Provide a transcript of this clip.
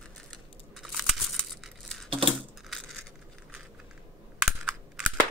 (no speech)